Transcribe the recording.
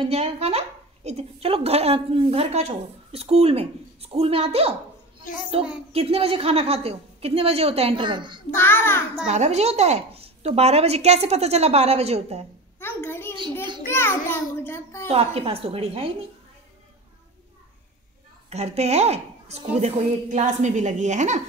बन जाएगा खाना। चलो घर का छोड़ो, स्कूल में आते हो तो कितने बजे खाना खाते हो? कितने बजे होता है इंटरवल? 12 बजे होता है। तो 12 बजे कैसे पता चला 12 बजे होता है? हम घड़ी देखते आता हो जाता है। तो आपके पास तो घड़ी है ही नहीं, घर पे है। स्कूल देखो ये क्लास में भी लगी है, है ना?